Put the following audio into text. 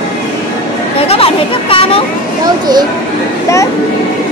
Đấy, các bạn thấy tháp cam không? Đâu chị? Đấy.